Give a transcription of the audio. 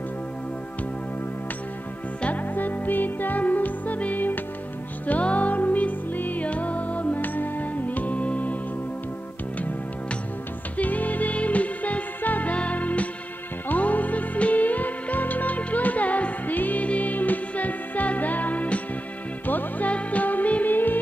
Sad se pitam u sebi što on misli o meni. Stidim se sada, on se smije kad me gleda, stidim se sada, pod satom i.